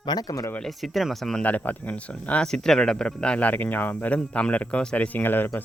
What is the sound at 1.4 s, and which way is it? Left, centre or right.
Speech, left.